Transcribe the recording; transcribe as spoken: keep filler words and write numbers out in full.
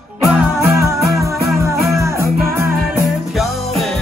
Wild night is calling.